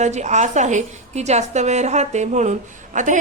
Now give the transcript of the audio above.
जी आस आहे ती जास्त वेळ राहते म्हणून. आता हे.